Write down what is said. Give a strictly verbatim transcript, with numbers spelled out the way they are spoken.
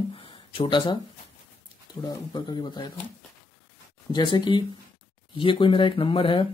छोटा सा, थोड़ा ऊपर करके बता देता हूँ। जैसे कि ये कोई मेरा एक नंबर है।